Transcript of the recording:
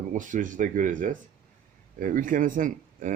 O süreci de göreceğiz. Ülkemizin